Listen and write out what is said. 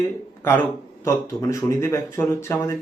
কারক তত্ত্ব, মানে শনিদেব অ্যাকচুয়াল হচ্ছে আমাদের।